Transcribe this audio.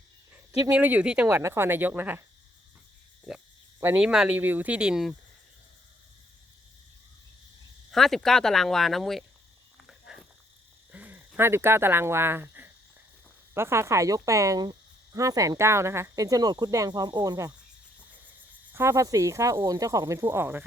คลิปนี้เราอยู่ที่จังหวัดนครนายกนะคะ วันนี้มารีวิวที่ดิน 59 ตารางวานะมุ้ย59 ตารางวา ราคาขายยกแปลง 590,000นะคะ เป็นโฉนดคุดแดงพร้อมโอนค่ะ ค่าภาษีค่าโอนเจ้าของเป็นผู้ออกนะคะ